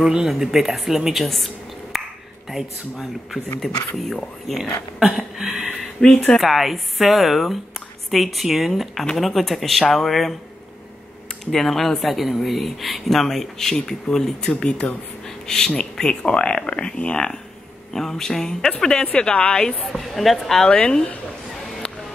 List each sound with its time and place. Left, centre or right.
0.0 s a woman's voice: centre
1.2 s a sound: centre
2.5 s a woman's voice: centre
5.0 s a woman's voice: centre
6.0 s speech: centre
6.4 s a woman's voice: centre
11.5 s a woman's voice: centre
19.8 s a woman's voice: centre
20.6 s speech: centre